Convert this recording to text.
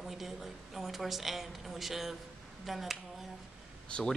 We did, like, more towards the end, and we should have done that the whole half. So what